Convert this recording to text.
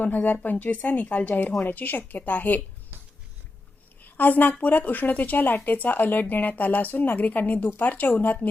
2025चा निकाल जाहीर होण्याची शक्यता आहे. आज नागपुरात उष्णतेच्या लाटेचा अलर्ट देण्यात आला असून नागरिकांनी दुपारच्या उन्हात.